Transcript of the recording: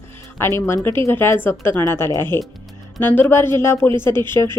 आणि मनगटी घड्याळ जप्त करण्यात आले आहे. नंदुरबार जिल्हा पोलीस अधीक्षक.